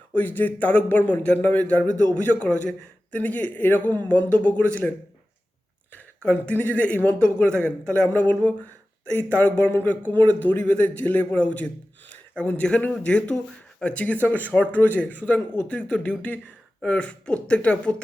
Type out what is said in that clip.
ওই যে তারক বর্মন, যার নামে, যার বিরুদ্ধে অভিযোগ করা হয়েছে, তিনি কি এরকম মন্তব্য করেছিলেন? কারণ তিনি যদি এই মন্তব্য করে থাকেন তাহলে আমরা বলবো এই তারক বর্মনকে কোমরে দড়ি বেঁধে জেলে পড়া উচিত। এখন যেখানে যেহেতু চিকিৎসকের শর্ট রয়েছে, সুতরাং অতিরিক্ত ডিউটি প্রত্যেকটা।